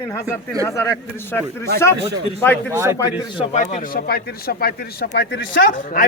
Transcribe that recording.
3000, 3000, 3100, 3100, 3500, 3500, 3500, 3500, 3500, 3500।